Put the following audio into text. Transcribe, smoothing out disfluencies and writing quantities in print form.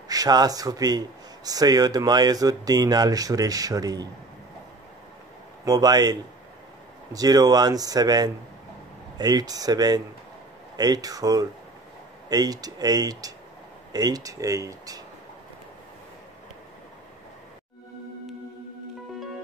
Shah Sufi Syed Moyezuddin Al Sureshwari. Mobile 01787848888।